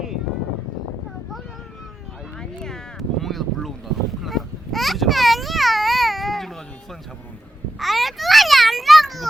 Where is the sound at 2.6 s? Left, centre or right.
Centre.